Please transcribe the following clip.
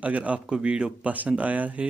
अगर आपको वीडियो पसंद आया है।